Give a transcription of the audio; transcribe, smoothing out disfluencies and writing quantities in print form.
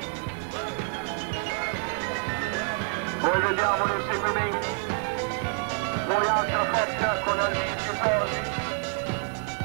Poi vediamo l'inseguimento, poi altra coppia con Alvisi e Torni.